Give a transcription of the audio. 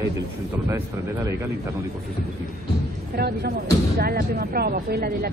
Del centrodestra e della Lega all'interno di questo esecutivo. Però diciamo già la prima prova, quella della